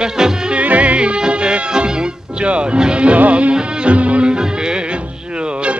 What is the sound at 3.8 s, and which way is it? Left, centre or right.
Music, right.